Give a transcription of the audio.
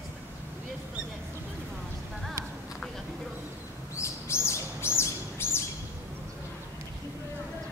ウエストで外に回したら手がクロス。